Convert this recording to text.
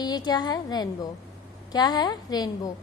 ये क्या है? रेनबो। क्या है? रेनबो।